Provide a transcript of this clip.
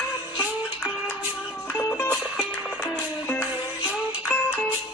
(no speech)